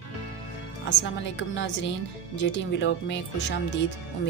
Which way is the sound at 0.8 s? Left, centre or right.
Left.